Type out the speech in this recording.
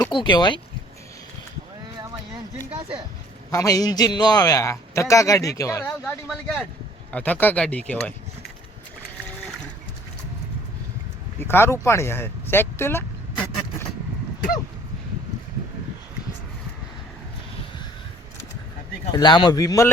ધક્કું કહેવાય. હવે આમાં એન્જિન કાં છે? આમાં એન્જિન નો આવે, આ ધક્કા ગાડી કહેવાય. ગાડી મળી ગયા. આ ધક્કા ગાડી કહેવાય. એ ખારું પાણી હે શેક તો લા. એટલે આમાં વિમલ.